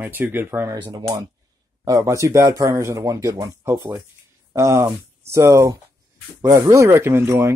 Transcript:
My two good primaries into one. My two bad primaries into one good one, hopefully. So what I'd really recommend doing